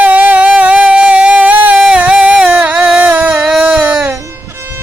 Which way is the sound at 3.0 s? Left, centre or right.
Right.